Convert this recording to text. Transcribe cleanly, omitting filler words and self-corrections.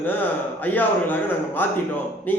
ஐயா அவர்களாக நாங்கள் மாத்திட்டோம். நீங்க